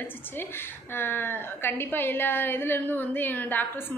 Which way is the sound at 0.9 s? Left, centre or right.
Left.